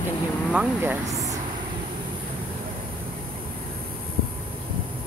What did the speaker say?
Humongous.